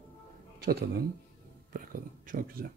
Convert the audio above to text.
Çatalım. Bırakalım. Çok güzel.